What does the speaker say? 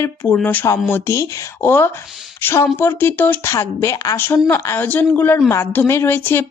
পূর্ণ সম্মতি ও সম্পর্কিত থাকবে। আসন্ন আয়োজনগুলোর মাধ্যমে রয়েছে।